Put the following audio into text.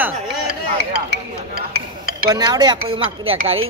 Quần áo đẹp mặc đẹp cả đi.